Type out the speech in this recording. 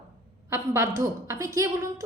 আপনি বাধ্য। আপনি কে বলুন তো?